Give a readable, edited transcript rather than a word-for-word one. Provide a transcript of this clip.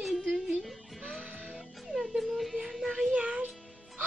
Et devine, il m'a demandé un mariage.